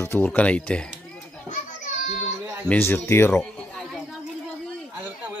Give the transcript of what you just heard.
Tur ka neih te min zirtir rawh.